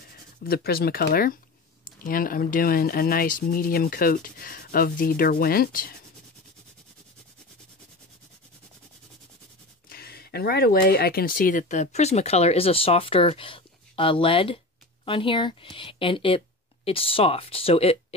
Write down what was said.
Of the Prismacolor, and I'm doing a nice medium coat of the Derwent. And right away I can see that the Prismacolor is a softer lead on here, and it's soft, so it